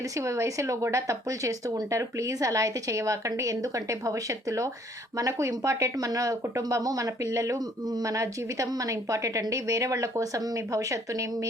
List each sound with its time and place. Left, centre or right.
0.2 s speech: right